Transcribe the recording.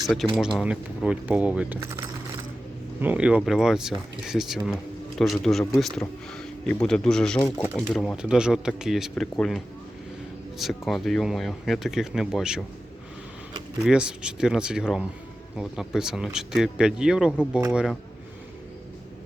Кстати, можна на них попробувати половити. Ну і обриваються, естественно, тоже дуже швидко. І буде дуже жалко обірвати. Даже от такі є прикольні цикади, ё-моё. Я таких не бачив. Вес 14 грам. Вот написано 4-5 євро, грубо говоря.